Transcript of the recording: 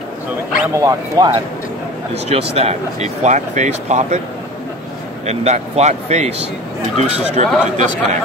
So the Kamvalok Flat is just that, a flat face poppet, and that flat face reduces drippage and disconnect.